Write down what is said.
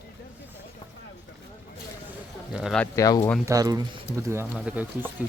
રાતે આવું અંધારું બધું, આમાં તો કઈ ખૂજતું.